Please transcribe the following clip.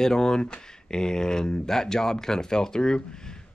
On, and that job kind of fell through.